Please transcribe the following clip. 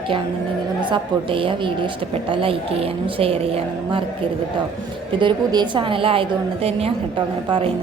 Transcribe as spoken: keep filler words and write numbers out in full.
ആണെന്നുണ്ടെങ്കിൽ ഒന്ന് സപ്പോർട്ട് ചെയ്യുക. വീഡിയോ ഇഷ്ടപ്പെട്ടാൽ ലൈക്ക് ചെയ്യാനും ഷെയർ ചെയ്യാനൊന്നും മറക്കരുത് കേട്ടോ. ഇതൊരു പുതിയ ചാനലായതുകൊണ്ട് തന്നെയാണ് കേട്ടോ അങ്ങനെ പറയുന്നത്.